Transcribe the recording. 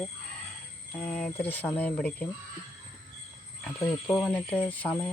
ഇത്തിരി സമയം പിടിക്കും. അപ്പോൾ ഇപ്പോൾ വന്നിട്ട് സമയം.